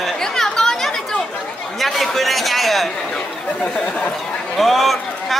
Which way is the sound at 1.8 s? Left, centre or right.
Centre.